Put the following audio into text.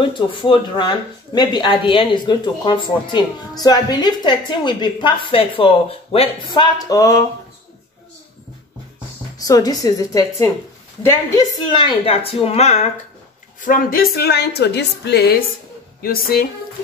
Going to fold round, maybe at the end it's going to come 14. So I believe 13 will be perfect for well fat or so. This is the 13. Then this line that you mark from this line to this place, you see.